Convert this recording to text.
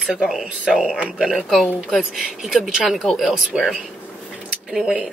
To go. So I'm gonna go because he could be trying to go elsewhere. Anyways.